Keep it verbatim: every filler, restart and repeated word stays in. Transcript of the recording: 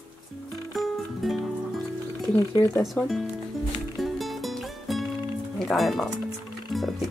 Can you hear this one? I got him up so he